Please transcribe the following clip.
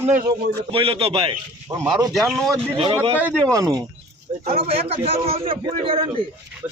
બોલો તો ભાઈ. પણ મારું ધ્યાન ન હોય તો બીજું વખત કહી દેવાનું. હાલો ભાઈ, એક જ ધારું આવશે, ફૂલ ગેરંટી.